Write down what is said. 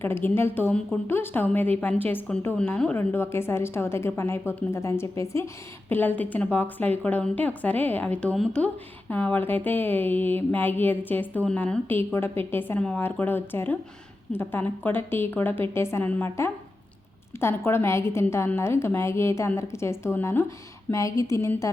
ఇక్కడ గిన్నెలు తోముకుంటూ స్టవ్ మీద ఈ పని చేసుకుంటూ ఉన్నాను. రెండు ఒకేసారి స్టవ్ దగ్గర పని అయిపోతుంది కదా అని చెప్పేసి పిల్లలు తెచ్చిన బాక్సులు అవి కూడా ఉంటే ఒకసారి అవి తోముతూ వాళ్ళకైతే ఈ మ్యాగీ అది చేస్తూ ఉన్నాను. టీ కూడా పెట్టేశాను. మా వారు కూడా వచ్చారు. ఇంకా తనకు కూడా టీ కూడా పెట్టేశాను అనమాట. తనకు కూడా మ్యాగీ తింటా అన్నారు. ఇంకా మ్యాగీ అయితే అందరికీ చేస్తూ ఉన్నాను. మ్యాగీ తినిన